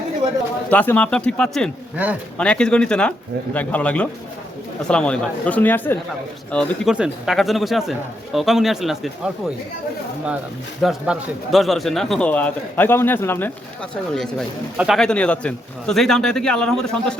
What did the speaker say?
তো আজকে মাপটাপ ঠিক পাচ্ছেন? হ্যাঁ। মানে 1 কেজি করে নিচ্ছে না? যাক, ভালো লাগলো। আসসালামু আলাইকুম। রসুন নিয়ে আসছেন? ও, বিক্রি করছেন? টাকার জন্য বসে আছেন? ও, কেমন নিয়ে আসলেন আজকে? অল্পই, 10-12। 10-12 না? ও আচ্ছা। ভাই, কেমন নিয়ে আসলেন আপনি? 5-6 মণ নিয়েছি ভাই। আর টাকাই তো নিয়ে যাচ্ছেন। তো যেই দামটা, এতে কি আল্লাহর রহমতে সন্তুষ্ট?